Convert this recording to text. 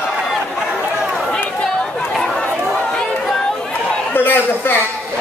But that's a fact.